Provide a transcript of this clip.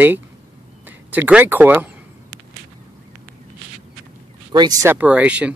It's a great coil. Great separation.